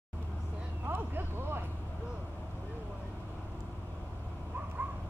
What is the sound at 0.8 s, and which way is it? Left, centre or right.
Vehicle, right.